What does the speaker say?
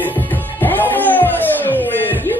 Hey, you.